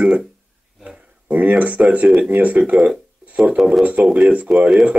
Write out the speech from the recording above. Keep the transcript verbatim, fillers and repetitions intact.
Да. У меня, кстати, несколько сорт образцов грецкого ореха.